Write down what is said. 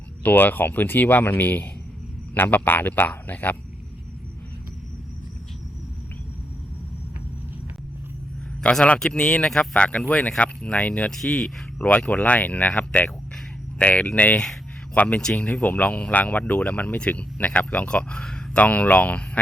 ตัวของพื้นที่ว่ามันมี น้ำประปาหรือเปล่านะครับ ก็สำหรับคลิปนี้นะครับฝากกันด้วยนะครับในเนื้อที่100กว่าไร่นะครับ แต่ในความเป็นจริงที่ผมลองล้างวัดดูแล้วมันไม่ถึงนะครับ ต้องลองให้